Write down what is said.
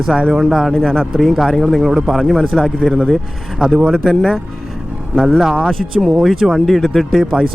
ആയതുകൊണ്ടാണ് ഞാൻ അത്രയും കാര്യങ്ങൾ നിങ്ങളോട് പറഞ്ഞ് മനസ്സിലാക്കി തരുന്നത്. അതുപോലെ തന്നെ നല്ല ആശിച്ച് മോഹിച്ച് വണ്ടി എടുത്തിട്ട് പൈസ.